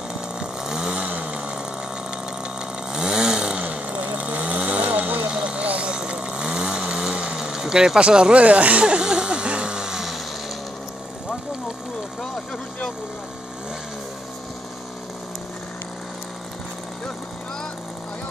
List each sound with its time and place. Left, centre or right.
0.1 s chainsaw: centre
2.9 s chainsaw: centre
5.3 s vehicle: centre